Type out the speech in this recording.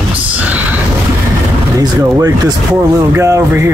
And he's gonna wake this poor little guy over here.